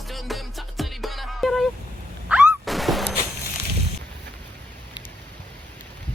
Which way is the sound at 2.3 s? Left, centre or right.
Centre.